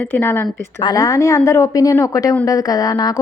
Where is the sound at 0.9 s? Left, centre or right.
Left.